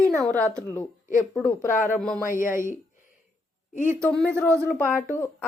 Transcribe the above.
నవరాత్రులు ఎప్పుడు ప్రారంభమయ్యాయి? ఈ 9 రోజుల పాటు.